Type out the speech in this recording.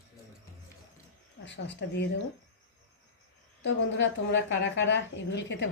আর সসটা দিয়ে দেবো। তো বন্ধুরা, তোমরা কারা কারা এগরোল খেতে